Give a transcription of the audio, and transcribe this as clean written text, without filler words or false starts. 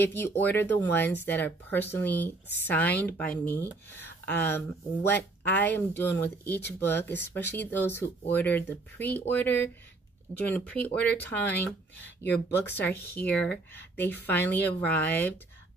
If you order the ones that are personally signed by me, what I am doing with each book, especially those who ordered the pre-order, during the pre-order time, your books are here. They finally arrived.